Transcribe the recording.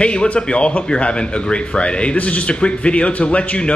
Hey, what's up, y'all? Hope you're having a great Friday. This is just a quick video to let you know